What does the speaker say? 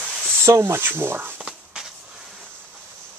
So much more.